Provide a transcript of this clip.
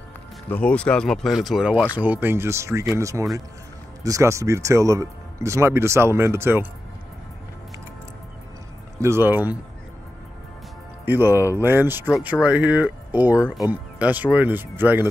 The whole sky's my planetoid. I watched the whole thing just streak in this morning. This got to be the tail of it. This might be the salamander tail. There's either a land structure right here or an asteroid, and it's dragging the